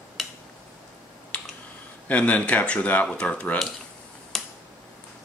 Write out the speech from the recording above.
And then capture that with our thread.